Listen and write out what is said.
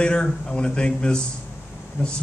I want to thank Ms.